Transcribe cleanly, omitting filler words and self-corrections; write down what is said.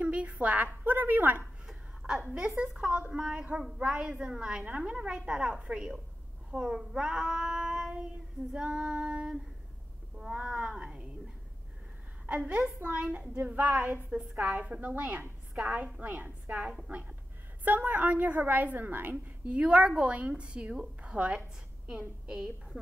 Can be flat, whatever you want. This is called my horizon line, and I'm going to write that out for you. Horizon line. And this line divides the sky from the land. Sky, land, sky, land. Somewhere on your horizon line, you are going to put in a point.